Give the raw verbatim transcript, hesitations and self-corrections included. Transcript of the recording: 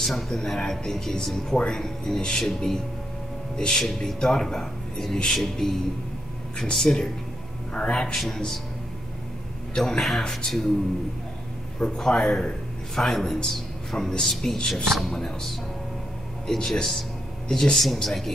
Something that I think is important, and it should be it should be thought about and it should be considered. Our actions don't have to require violence from the speech of someone else. It just it just seems like.